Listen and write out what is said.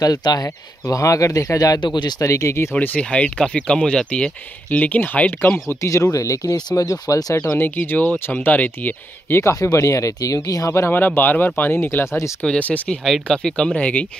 निकलता है वहाँ अगर देखा जाए तो कुछ इस तरीके की थोड़ी सी हाइट काफ़ी कम हो जाती है, लेकिन हाइट कम होती ज़रूर है, लेकिन इसमें जो फल सेट होने की जो क्षमता रहती है ये काफ़ी बढ़िया रहती है, क्योंकि यहाँ पर हमारा बार बार पानी निकला था जिसकी वजह से इसकी हाइट काफ़ी कम रह गई।